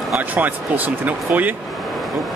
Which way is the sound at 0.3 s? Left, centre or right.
Right.